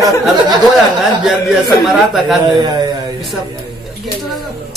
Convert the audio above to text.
Harus digoyang kan biar dia sama rata kan. Iya. Bisa gitu lah.